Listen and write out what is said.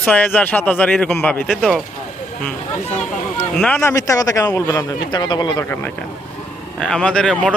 6000 7000 এরকম ভাবে, তাই তো? না না, মিথ্যা কথা কেন বলবেন আপনি? মিথ্যা কথা বলার দরকার নাই কেন? আমাদের মোটর।